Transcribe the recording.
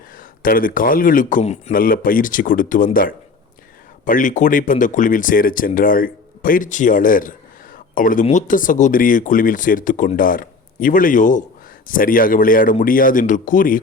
தனது கால்களுக்கும் நல்ல பயிற்சி கொடுத்து வந்தாள். பள்ளி கூடைப்பந்த குழுவில் சேரச் சென்றாள். பயிற்சியாளர் அவளது மூத்த சகோதரியை குழுவில் சேர்த்து கொண்டார். இவளையோ சரியாக விளையாட முடியாது என்று கூறி